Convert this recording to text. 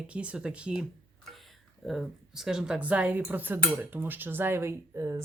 Якісь отакі, скажімо так, зайві процедури, тому що зайвий